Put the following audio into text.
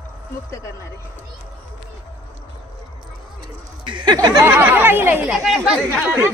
मुक्त करणार आहे. हिला, हिला.